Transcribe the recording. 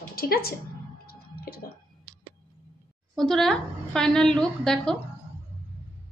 ঠিক আছে? কেটে দাও। বন্ধুরা, ফাইনাল লুক দেখো।